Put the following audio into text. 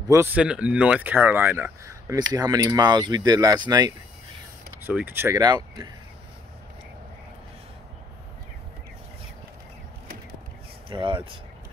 Wilson, North Carolina. Let me see how many miles we did last night so we can check it out. All right.